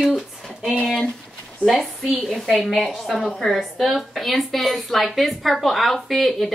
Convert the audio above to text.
And let's see if they match some of her stuff. For instance, like this purple outfit, it